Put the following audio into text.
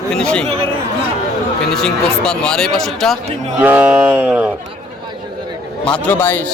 Finishing finishing 55। আর এই পাশেরটা মাত্র 22।